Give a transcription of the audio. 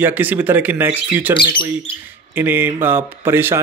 या किसी भी तरह की नेक्स्ट फ्यूचर में कोई इन्हें परेशानी।